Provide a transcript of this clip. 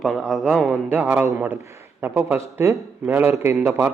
அதுதான் வந்து ஆறாவது மாடல். அப்போ ஃபஸ்ட்டு மேலே இருக்க இந்த பார்ட்.